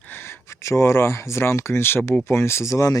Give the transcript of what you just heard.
Вчора зранку він ще був повністю зелений.